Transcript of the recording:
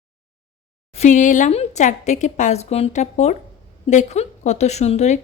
ফিরে এলাম 4 থেকে 5 ঘন্টা পর। দেখুন কত সুন্দর।